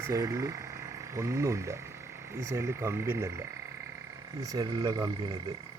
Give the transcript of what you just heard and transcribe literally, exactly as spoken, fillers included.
സൈഡിൽ ഒന്നുമില്ല. ഈ സൈഡിൽ കമ്പിന്നല്ല, ഈ സൈഡിലുള്ള കമ്പിയാണിത്.